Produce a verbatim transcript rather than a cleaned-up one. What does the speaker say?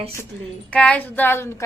शिकली? काय सुद्धा अजून.